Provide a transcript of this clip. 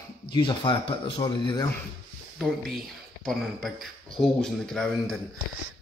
Use a fire pit that's already there. Don't be burning big holes in the ground and